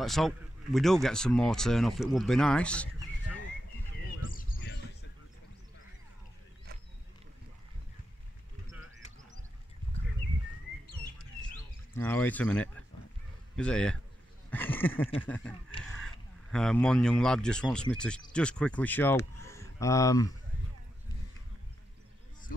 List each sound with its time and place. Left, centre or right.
0.0 s speech: centre
4.3 s a sound: left
11.9 s speech: centre
16.5 s speech: centre